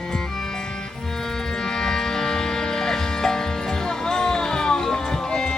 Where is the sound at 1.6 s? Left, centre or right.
Centre.